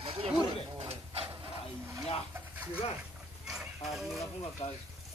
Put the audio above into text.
Bure. Aya. Ni basi. Ah, tunafunga kazi.